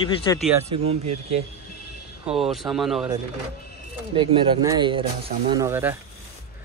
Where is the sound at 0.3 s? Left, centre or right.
Centre.